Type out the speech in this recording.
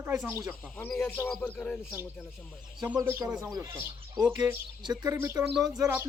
काय सांगू शकता? आम्ही याचा वापर करायला सांगू त्याला 100. 100% करायला सांगू शकता. ओके. शेतकरी मित्रांनो, जर आपल्या